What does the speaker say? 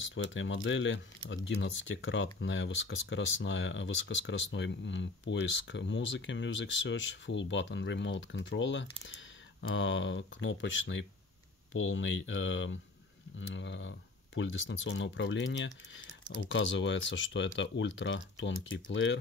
Этой модели 11-кратная высокоскоростной поиск музыки Music Search, Full Button Remote Controller, кнопочный полный пульт дистанционного управления. Указывается, что это ультра тонкий плеер.